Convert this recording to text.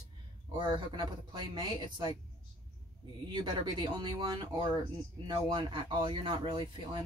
or hooking up with a playmate. It's like, you better be the only one or no one at all. You're not really feeling.